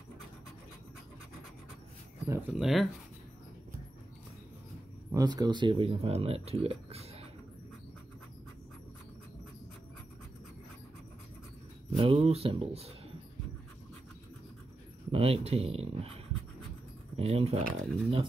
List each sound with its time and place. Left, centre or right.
2.2 s speech: centre
5.1 s speech: centre
12.0 s speech: right
15.0 s speech: right
17.2 s speech: right